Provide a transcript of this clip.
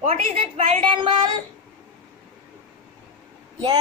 What is that wild animal?